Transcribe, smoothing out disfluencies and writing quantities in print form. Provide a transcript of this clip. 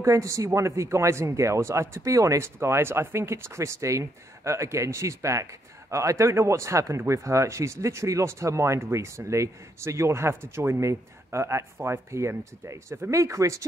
Going to see one of the guys and girls. To be honest, guys, I think it's Christine. Again, she's back. I don't know what's happened with her. She's literally lost her mind recently, so you'll have to join me at 5 p.m. today. So for me, Chris,